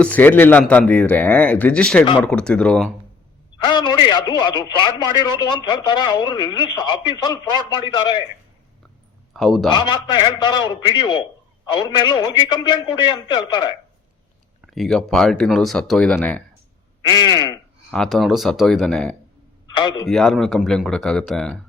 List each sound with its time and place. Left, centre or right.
0.0 s a man's voice: centre
3.6 s a man's voice: centre
9.3 s speech: centre
9.7 s a man's voice: centre
14.7 s speech: centre
17.1 s a man's voice: centre
17.9 s speech: centre
19.7 s a man's voice: centre
20.1 s speech: centre